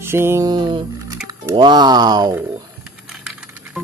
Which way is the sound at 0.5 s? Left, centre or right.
Right.